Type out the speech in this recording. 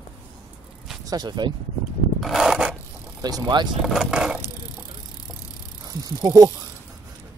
It's actually fine. Take some wax. No.